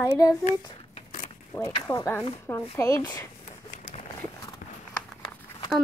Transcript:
Of it. Wait, hold on, wrong page.